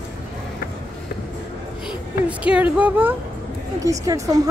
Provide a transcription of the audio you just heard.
You scared, Baba? Okay, scared from.